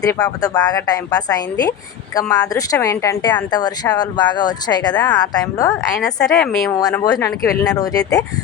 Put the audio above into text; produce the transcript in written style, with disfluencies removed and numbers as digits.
పాపతో బాగా టైంపాస్ అయింది. ఇంకా మా అదృష్టం ఏంటంటే అంత వర్షాలు బాగా వచ్చాయి కదా ఆ టైంలో. అయినా సరే మేము వనభోజనానికి వెళ్ళిన రోజైతే.